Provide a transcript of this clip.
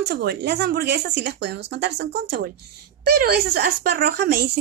Countable. Las hamburguesas sí las podemos contar, son countable. Pero esa aspa roja me dice.